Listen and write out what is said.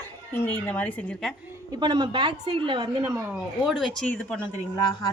இங்கே இந்த மாதிரி செஞ்சுருக்கேன். இப்போ நம்ம பேக் சைடில் வந்து நம்ம ஓடு வச்சு இது பண்ணோம் தெரியுங்களா?